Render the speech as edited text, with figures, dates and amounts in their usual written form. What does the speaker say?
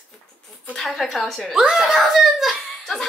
不太会看到仙人掌，不太看到仙人掌，就是。